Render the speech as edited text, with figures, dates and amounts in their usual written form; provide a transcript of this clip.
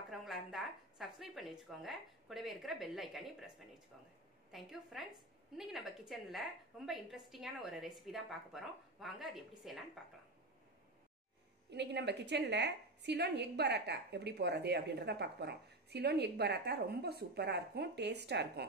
பார்க்குறவங்களா இருந்தால் சப்ஸ்கிரைப் பண்ணி வச்சுக்கோங்க. கூடவே இருக்கிற பெல் ஐக்கானையும் ப்ரெஸ் பண்ணி வச்சுக்கோங்க. Thank you friends. இன்றைக்கி நம்ம கிச்சனில் ரொம்ப இன்ட்ரெஸ்டிங்கான ஒரு ரெசிபி தான் பார்க்க போகிறோம். வாங்க அது எப்படி செய்யலான்னு பார்க்கலாம். இன்றைக்கி நம்ம கிச்சனில் சிலோன் எக் பராட்டா எப்படி போகிறது அப்படின்றத பார்க்க போகிறோம். சிலோன் எக் பராட்டா ரொம்ப சூப்பராக இருக்கும், டேஸ்ட்டாக இருக்கும்.